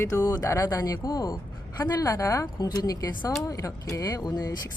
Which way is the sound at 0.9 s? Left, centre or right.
Left.